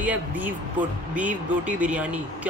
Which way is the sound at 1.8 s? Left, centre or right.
Centre.